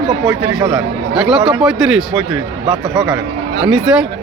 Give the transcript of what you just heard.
35,000। 1,35,000। 35, বাচ্চা সহকারে। আর নিচে?